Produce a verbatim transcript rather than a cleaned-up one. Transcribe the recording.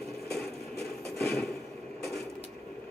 (no speech)